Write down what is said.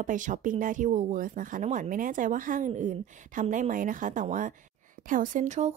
ไปช้อปปิ้งได้ที่ Woolworths นะคะน้ำหวานไม่แน่ใจว่าห้างอื่นๆทำได้ไหมนะคะ แต่ว่า แถว Central